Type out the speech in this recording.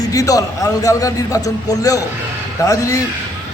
দুইটি দল আলগা আলগা নির্বাচন করলেও তারা যদি